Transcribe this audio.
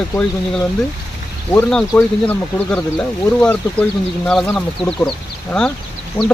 கோழி குஞ்சுகள் வந்து ஒரு நாள் கோழி குஞ்சு நம்ம கொடுக்கறதில்ல, ஒரு வாரத்து கோழி குஞ்சுக்கு மேலே தான் நம்ம கொடுக்குறோம். ஏன்னா 1.5